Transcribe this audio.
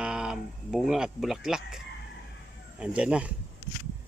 Bunga at bulaklak. Andyan na.